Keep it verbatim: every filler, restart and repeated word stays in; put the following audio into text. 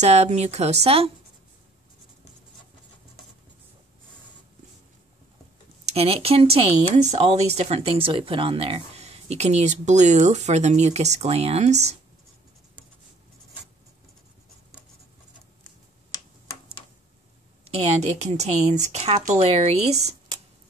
Submucosa. And it contains all these different things that we put on there. You can use blue for the mucus glands. And it contains capillaries.